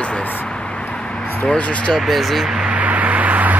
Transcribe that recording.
Business. Stores are still busy.